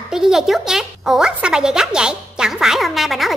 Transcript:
Tôi đi về trước nha. Ủa sao bà về gấp vậy? Chẳng phải hôm nay bà nói bà.